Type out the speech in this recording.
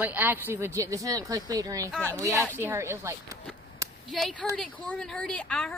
Like, actually legit, this isn't clickbait or anything. We actually heard it was like... Jake heard it, Corbin heard it, I heard.